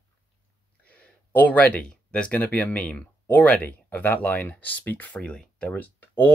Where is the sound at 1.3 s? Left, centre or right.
Left.